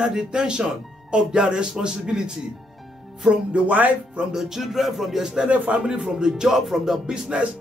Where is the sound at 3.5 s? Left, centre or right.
Right.